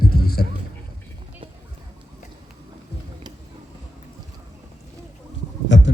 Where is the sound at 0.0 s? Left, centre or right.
Left.